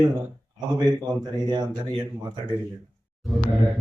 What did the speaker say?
ಆಗಬೇಕು ಅಂತಲೇ ಇದೆ ಅಂತಲೇ ಏನು ಮಾತಾಡಿರಲಿಲ್ಲ.